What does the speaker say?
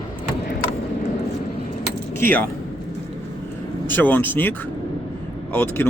Kia. Przełącznik od kierunku.